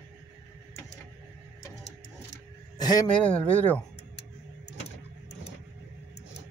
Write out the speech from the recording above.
Miren el vidrio.